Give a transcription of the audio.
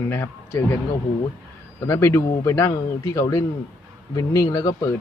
นะครับ เจอกันก็โหตอนนั้นไปดูไปนั่งที่เขาเล่น Winning แล้วก็เปิด